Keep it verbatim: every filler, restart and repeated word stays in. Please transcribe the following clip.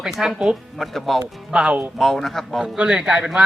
ไปชั่งปุ๊บ มันจะเบา เบา เบานะครับ เบา ก็เลยกลายเป็นว่า